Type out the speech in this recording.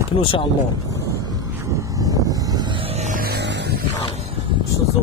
كلو ان شاء الله.